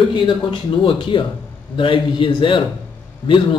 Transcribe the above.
Que ainda continua aqui, ó, Drive G0, mesmo.